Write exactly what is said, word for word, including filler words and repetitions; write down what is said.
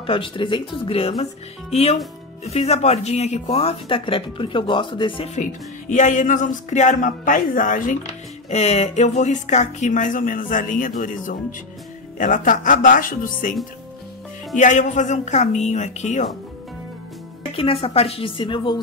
Papel de trezentos gramas e eu fiz a bordinha aqui com a fita crepe porque eu gosto desse efeito. E aí, nós vamos criar uma paisagem. É, eu vou riscar aqui mais ou menos a linha do horizonte. Ela tá abaixo do centro. E aí, eu vou fazer um caminho aqui, ó. Aqui nessa parte de cima eu vou